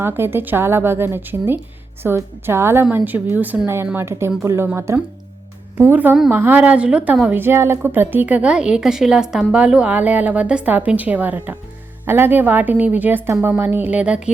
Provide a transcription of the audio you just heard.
నాకైతే చాలా బాగా నచ్చింది. సో చాలా మంచి వ్యూస్ ఉన్నాయన్నమాట టెంపుల్లో మాత్రం. పూర్వం మహారాజులు తమ విజయాలకు ప్రతీకగా ఏకశిలా స్తంభాలు ఆలయాల వద్ద స్థాపించేవారట. అలాగే వాటిని విజయస్తంభం అని లేదా